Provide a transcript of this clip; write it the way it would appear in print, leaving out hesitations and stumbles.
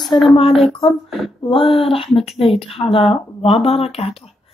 السلام عليكم ورحمة الله تعالى وبركاته.